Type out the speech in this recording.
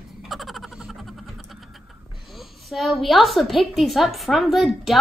So we also picked these up from the